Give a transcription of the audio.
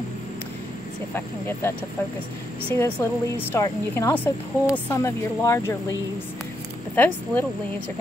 See if I can get that to focus. You see those little leaves starting. You can also pull some of your larger leaves, but those little leaves are